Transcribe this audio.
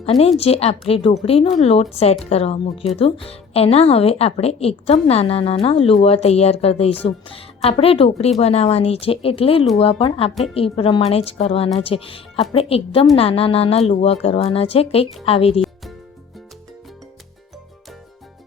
અને જે આપણે ઢોકળીનો લોટ સેટ કરવા મૂક્યું હતું, એના હવે આપણે એકદમ નાના નાના લુવા તૈયાર કરી દઈશું. આપણે ઢોકળી બનાવવાની છે એટલે લુવા પણ આપણે એ પ્રમાણે જ કરવાના છે. આપણે એકદમ નાના નાના લુવા કરવાના છે, કંઈક આવી રીતે.